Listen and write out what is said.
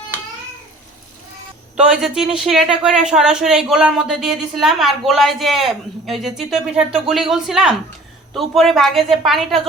তো ওই যে চিনি শিরাটা করে সরাসরি এই গোলার মধ্যে দিয়ে দিছিলাম। আর গোলায় যে ওই যে চিতই পিঠার তো গুলি গুলছিলাম, তো উপরে ভাগে যে পানিটা।